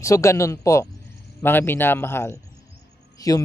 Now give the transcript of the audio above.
So ganun po, mga minamahal.